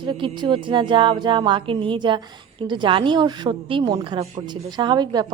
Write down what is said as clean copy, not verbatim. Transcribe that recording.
কিচ্ছু হচ্ছে না, যা যা মাকে নিয়ে যা, কিন্তু জানি ওর সত্যিই মন খারাপ করছিল, স্বাভাবিক ব্যাপার।